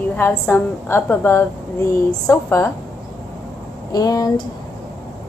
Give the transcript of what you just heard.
You have some up above the sofa and